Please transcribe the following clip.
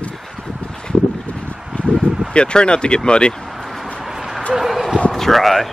Yeah, try not to get muddy. Try.